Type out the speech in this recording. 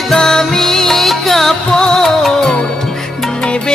দামি কাপড় নেবে।